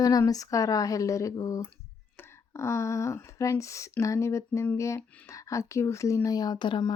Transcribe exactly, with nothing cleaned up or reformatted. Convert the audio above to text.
ನಮಸ್ಕಾರ ಎಲ್ಲರಿಗೂ. ಫ್ರೆಂಡ್ಸ್, ನಾನಿವತ್ತು ನಿಮಗೆ ಅಕ್ಕಿ ಉಸ್ಲಿನ ಯಾವ ಥರ.